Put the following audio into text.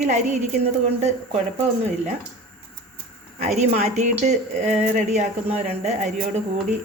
അരി ഇരിക്കുന്നത് കൊണ്ട് കുഴപ്പമൊന്നുമില്ല. അരി മാറ്റിയിട്ട് റെഡിയാക്കുന്നവരുണ്ട്, അരിയോട് കൂടി.